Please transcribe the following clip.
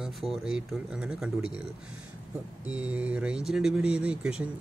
4, 8, 12 അങ്ങനെ കണ്ടുപിടിക്കുന്നത്. അപ്പോൾ ഈ റേഞ്ചിനെ ഡിവൈഡ് ചെയ്യുന്ന ഇക്വേഷൻ.